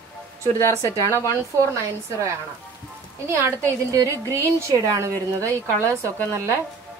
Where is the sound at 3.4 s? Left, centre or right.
Right.